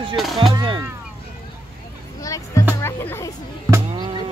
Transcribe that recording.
Is your cousin? Lennox doesn't recognize me.